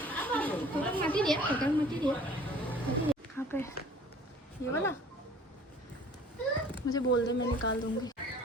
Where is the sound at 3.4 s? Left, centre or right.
Centre.